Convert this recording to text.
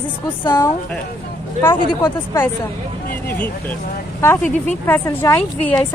Excursão. É. A partir de quantas peças? De 20 peças. A partir de 20 peças ele já envia. Isso.